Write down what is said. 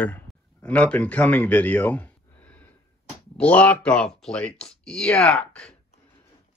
An up-and-coming video. Block off plates. Yuck.